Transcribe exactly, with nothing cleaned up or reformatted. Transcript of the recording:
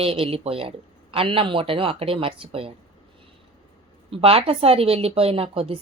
వెళ్ళిపోయాడు. అన్నం మూటను అక్కడే మర్చిపోయాడు. బాటసారి వెళ్ళిపోయిన కొద్ది.